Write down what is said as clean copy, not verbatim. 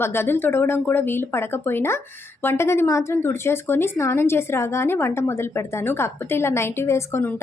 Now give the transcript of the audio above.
గదులు తుడవడం కూడా వీలు పడకపోయినా వంటగది మాత్రం తుడిచేసుకొని స్నానం చేసి రాగానే వంట మొదలు పెడతాను. కాకపోతే ఇలా నైటీ వేసుకొని ఉంటాను.